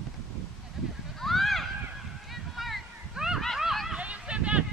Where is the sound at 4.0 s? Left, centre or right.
Right.